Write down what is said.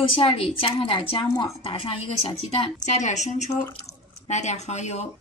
肉馅里加上点姜末，打上一个小鸡蛋，加点生抽，来点蚝油。